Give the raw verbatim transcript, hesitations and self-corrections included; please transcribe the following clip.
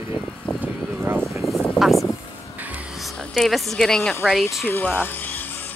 To the round pen. Awesome. So Davis is getting ready to uh,